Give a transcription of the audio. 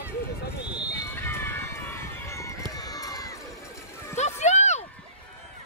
Attention!